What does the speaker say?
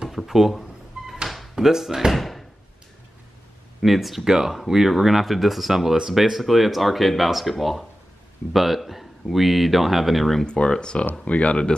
For pool. This thing needs to go. We're gonna have to disassemble this. Basically, it's arcade basketball, but we don't have any room for it, so we gotta